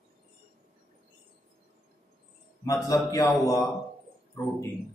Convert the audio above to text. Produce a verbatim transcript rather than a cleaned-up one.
मतलब क्या हुआ? प्रोटीन।